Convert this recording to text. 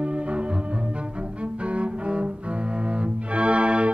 (no speech)